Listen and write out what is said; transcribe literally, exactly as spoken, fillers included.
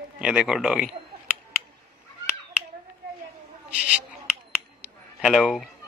ये देखो doggy, hello.